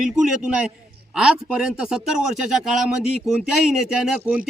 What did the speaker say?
बिलकुल हेतू नाही. आजपर्यंत 70 वर्षाच्या काळामध्ये कोणत्याही नेत्यानं कोणत्या